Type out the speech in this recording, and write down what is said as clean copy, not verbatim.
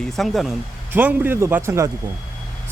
이 상단은 중앙분리대도 마찬가지고.